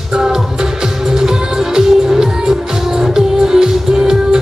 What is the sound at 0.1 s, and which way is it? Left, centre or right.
Music, centre.